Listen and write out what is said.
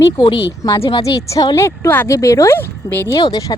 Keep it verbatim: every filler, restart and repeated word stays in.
করি, মাঝে মাঝে ইচ্ছা হলে একটু আগে বেরোই, বেরিয়ে ওদের সাথে।